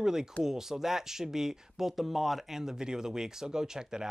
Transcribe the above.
Really cool. So that should be both the mod and the video of the week. So go check that out.